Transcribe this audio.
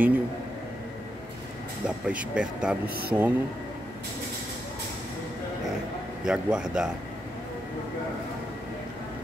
Dá para espertar do sono, né, e aguardar.